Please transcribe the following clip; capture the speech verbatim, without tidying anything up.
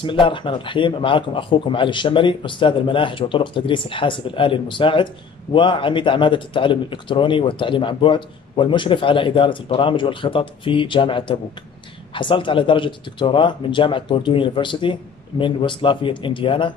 بسم الله الرحمن الرحيم. معكم أخوكم علي الشمري، أستاذ المناهج وطرق تدريس الحاسب الآلي المساعد، وعميد عمادة التعلم الإلكتروني والتعليم عن بعد، والمشرف على إدارة البرامج والخطط في جامعة تبوك. حصلت على درجة الدكتوراه من جامعة Purdue University من ويست لافيت إنديانا.